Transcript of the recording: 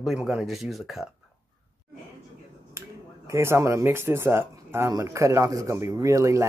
I believe I'm going to just use a cup. Okay, so I'm going to mix this up. I'm going to cut it off. It's going to be really loud.